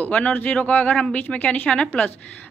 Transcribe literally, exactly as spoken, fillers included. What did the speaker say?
One और zero का अगर हम बीच में क्या निशान है, प्लस।